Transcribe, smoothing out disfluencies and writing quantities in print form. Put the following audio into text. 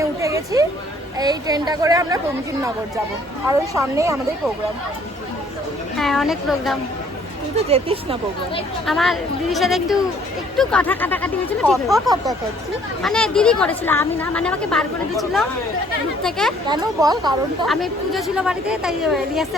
উঠে গেছি, এই ট্রেনটা করে আমরা বঙ্কিমনগর যাব, আর ওই সামনেই আমাদের প্রোগ্রাম। হ্যাঁ, অনেক প্রোগ্রাম। তুই তো যেতিস না প্রোগ্রাম। আমার দিদির সাথে একটু একটু কথা কাটাকাটি হয়েছিল, ঠিক হয়ে কথা কাটাকাটি? মানে দিদি করেছিল, আমি না, মানে আমাকে বার করে দিয়েছিল গ্রুপ থেকে। কেন বল কারণটা? আমি পুজো ছিল বাড়িতে, তাই রিয়াজটা।